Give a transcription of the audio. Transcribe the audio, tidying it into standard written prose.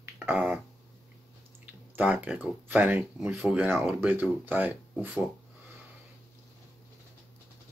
A tak, jako Fennec, můj fok je na orbitu, tady UFO.